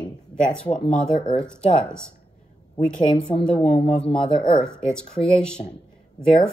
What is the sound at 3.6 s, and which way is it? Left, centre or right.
Speech, left.